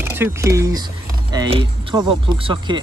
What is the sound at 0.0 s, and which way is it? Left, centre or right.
Speech, centre.